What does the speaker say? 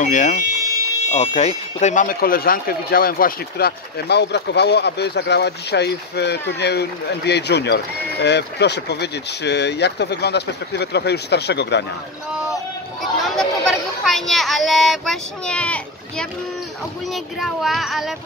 Rozumiem. Okej. Tutaj mamy koleżankę, widziałem właśnie, która mało brakowało, aby zagrała dzisiaj w turnieju NBA Junior. Proszę powiedzieć, jak to wygląda z perspektywy trochę już starszego grania? No, wygląda to bardzo fajnie, ale właśnie ja bym ogólnie grała, ale